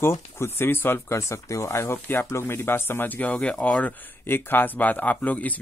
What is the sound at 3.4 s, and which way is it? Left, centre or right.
Speech, centre.